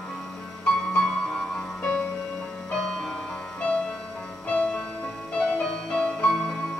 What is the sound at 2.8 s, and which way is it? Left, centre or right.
Music, centre.